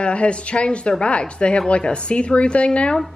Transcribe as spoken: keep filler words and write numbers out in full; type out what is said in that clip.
Uh, has changed their bags. They have like a see-through thing now.